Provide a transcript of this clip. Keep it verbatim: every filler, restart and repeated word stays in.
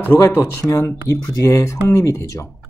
들어가 있다고 치면 if 뒤에 성립이 되죠.